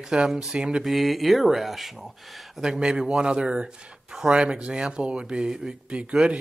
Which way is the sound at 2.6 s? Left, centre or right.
Centre.